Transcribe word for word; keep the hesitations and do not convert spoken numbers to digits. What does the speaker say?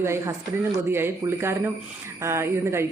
ഹസ്ബൻഡിനും കൊതിയായി, പുള്ളിക്കാരനും ഇരുന്ന് കഴിക്കും.